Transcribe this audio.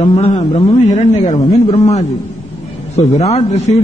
Brahmana, Brahma means Hiranyagarbha, means Brahmaji. So Virat received.